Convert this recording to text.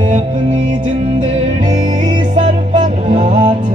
अपनी जिंदड़ी सर पर हाथ।